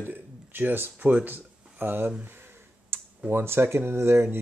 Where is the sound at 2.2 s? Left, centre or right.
Right.